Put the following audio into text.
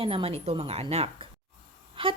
Naman ito, mga anak.